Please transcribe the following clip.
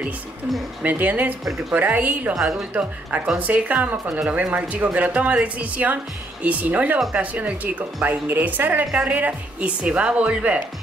Explícito. ¿Me entiendes? Porque por ahí los adultos aconsejamos cuando lo vemos al chico que lo toma decisión, y si no es la vocación del chico, va a ingresar a la carrera y se va a volver.